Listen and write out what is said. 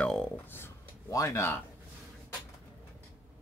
Why not?